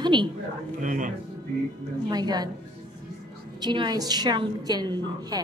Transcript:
Honey. No. Oh my God. Gino is shrunken head.